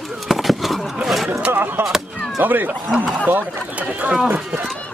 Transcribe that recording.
Dobry. Stop.